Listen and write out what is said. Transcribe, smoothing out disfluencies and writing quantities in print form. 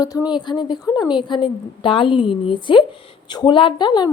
প্রথমে এখানে দেখুন, আমি এখানে ডাল নিয়ে নিয়েছি, ছোলার ডাল আর।